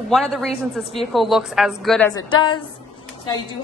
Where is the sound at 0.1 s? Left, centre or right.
Centre.